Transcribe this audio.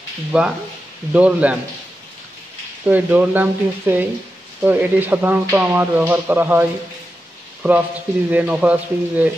বা ডোর ল্যাম্প। তো এই ডোর ল্যাম্পটি হচ্ছে এই, তো এটি সাধারণত আমার ব্যবহার করা হয় ফ্রস্ট ফ্রিজে, নো ফ্রস্ট ফ্রিজে।